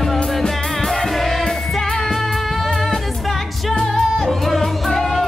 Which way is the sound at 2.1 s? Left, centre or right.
Centre.